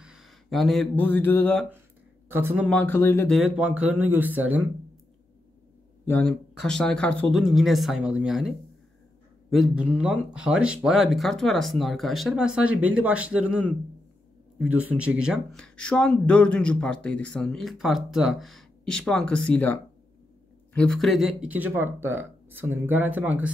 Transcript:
Yani bu videoda da katılım bankalarıyla devlet bankalarını gösterdim. Yani kaç tane kart olduğunu yine saymadım yani. Ve bundan hariç bayağı bir kart var aslında arkadaşlar. Ben sadece belli başlarının videosunu çekeceğim. Şu an dördüncü parttaydık sanırım. İlk partta İş Bankası'yla Yapı Kredi, ikinci partta sanırım Garanti Bankası.